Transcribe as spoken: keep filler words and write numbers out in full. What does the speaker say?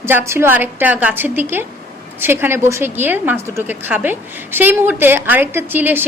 যাচ্ছিল আরেকটা গাছের দিকে, সেখানে বসে গিয়ে মাছ দুটোকে খাবে। সেই মুহূর্তে আরেকটা চিল এসে।